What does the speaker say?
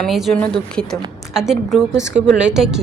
আমি এর জন্য দুঃখিত। আদির ভ্রু কুঁচকে বলল, এটা কি?